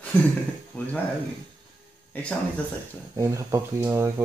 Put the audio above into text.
Volgens mij ook niet. Ik zou niet dat echt willen. Enige papier wat ik